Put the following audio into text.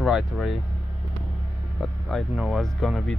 Right already, but I don't know what's gonna be.